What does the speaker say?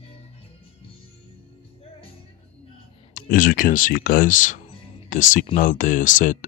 As you can see guys, the signal there said